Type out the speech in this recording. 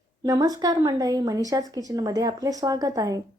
नमस्कार मंडळी, मनीषाच किचनमध्ये आपले स्वागत आहे.